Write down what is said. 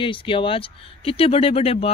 इसकी आवाज, कितने बड़े बड़े।